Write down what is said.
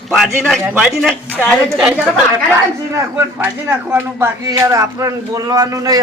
ભાજી નાખ, ભાજી નાખ, ભાજી નાખવાનું, ભાજી નાખવાનું. બાકી યાર, આપણને બોલવાનું નહીં.